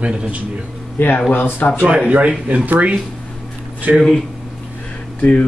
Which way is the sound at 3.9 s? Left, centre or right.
Right.